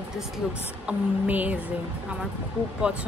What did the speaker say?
This looks amazing. আমার খুব পছন্দ।